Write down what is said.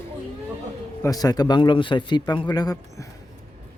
ก็ใส่กระบังลมใส่ฟรีปั๊มเข้าไปแล้วครับ